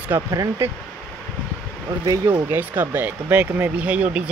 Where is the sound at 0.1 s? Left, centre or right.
Right.